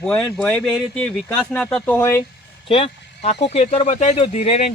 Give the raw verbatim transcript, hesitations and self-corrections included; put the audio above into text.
ભોય ભોય બે રીતે વિકાસ ના થતો હોય છે. આખું ખેતર બતાવી દો ધીરે રહીને.